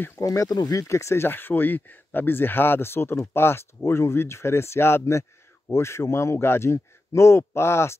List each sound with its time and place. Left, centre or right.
0.1 s speech: left
6.3 s speech: left